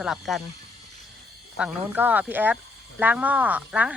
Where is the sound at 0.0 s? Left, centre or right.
Centre.